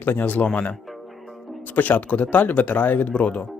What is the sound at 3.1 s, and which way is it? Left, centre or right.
Speech, left.